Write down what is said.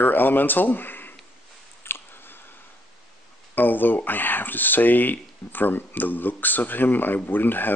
Elemental. Although I have to say, from the looks of him, I wouldn't have